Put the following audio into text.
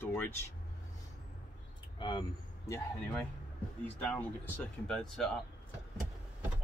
Storage. Yeah, anyway, put these down, we'll get the second bed set up.